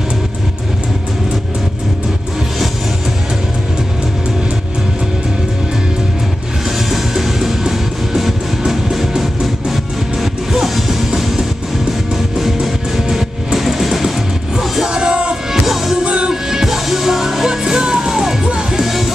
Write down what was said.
Let's go!